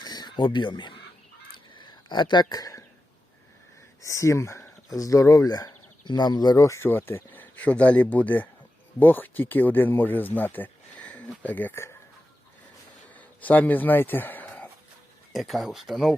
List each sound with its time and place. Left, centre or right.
0.0 s crow: left
1.7 s a sound: left
4.0 s speech: left
6.7 s speech: left
13.1 s speech: left
15.3 s speech: centre